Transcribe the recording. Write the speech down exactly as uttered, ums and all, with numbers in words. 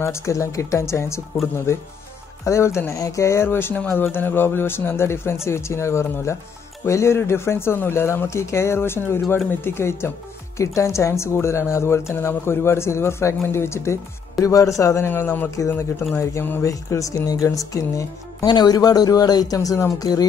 ആർട്സ്ക്കെല്ലാം കിട്ടാൻ ചാൻസ് കൂടുന്നത്. അതേപോലെ തന്നെ കെ ആർ വേർഷനും അതുപോലെ തന്നെ ഗ്ലോബൽ വേർഷനും എന്താ ഡിഫറൻസ് വെച്ച് കഴിഞ്ഞാൽ വേറൊന്നുമില്ല, വലിയൊരു ഡിഫറൻസ് ഒന്നുമില്ല. നമുക്ക് ഈ കെ ആർ വേർഷനിൽ ഒരുപാട് മിത്തിക് ഐറ്റം കിട്ടാൻ ചാൻസ് കൂടുതലാണ്. അതുപോലെ തന്നെ നമുക്ക് ഒരുപാട് സിൽവർ ഫ്രാഗ്മെന്റ് വെച്ചിട്ട് ഒരുപാട് സാധനങ്ങൾ നമുക്ക് ഇതിൽ നിന്ന് കിട്ടുന്നതായിരിക്കും. Vehicle skin, gun skin, അങ്ങനെ ഒരുപാട് ഒരുപാട് ഐറ്റംസ് നമുക്ക്.